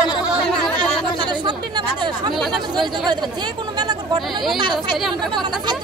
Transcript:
সবটির নামে জড়িত করে দেবে, যে কোনো মেলা ঘটনা।